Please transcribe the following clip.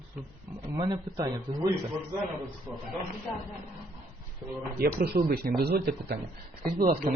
У мене питання, дозвольте. Виїзд вокзальна до Склада, да? Я прошу вибачення, дозвольте питання. Скажіть, будь ласка,